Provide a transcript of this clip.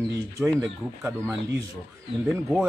Join the group Kadoma Ndizvo and then go.